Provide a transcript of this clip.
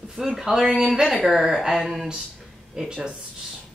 food coloring and vinegar, and it just